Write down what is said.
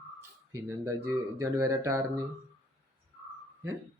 പിന്നെന്താ ഇജ്ജാണ്ട് വരട്ടാറിഞ്ഞ്? ഏ?